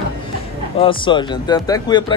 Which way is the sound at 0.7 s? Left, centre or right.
Centre.